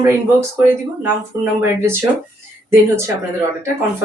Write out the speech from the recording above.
আমরা ইনবক্স করে দিব, নাম, phone number, address সহ। দেন হচ্ছে আপনাদের অর্ডারটা কনফার্ম।